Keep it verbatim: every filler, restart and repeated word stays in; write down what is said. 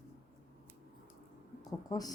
Kokos.